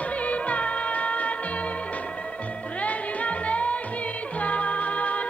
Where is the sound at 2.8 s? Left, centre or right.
Left.